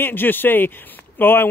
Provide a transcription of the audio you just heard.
Can't just say, oh, I